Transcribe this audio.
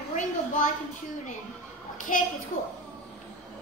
Rainbow ball I can shoot and a kick. It's cool.